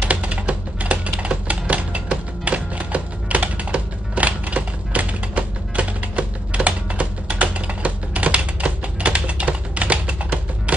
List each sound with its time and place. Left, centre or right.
0.0 s computer keyboard: right